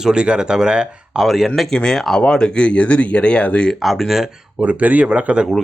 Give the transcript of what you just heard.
சொல்லிக்காரே தவிர அவர் என்றைக்குமே அவார்டுக்கு எதிரி கிடையாது அப்படின்னு ஒரு பெரிய விளக்கத்தை.